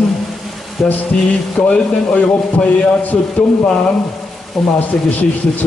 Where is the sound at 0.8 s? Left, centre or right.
Centre.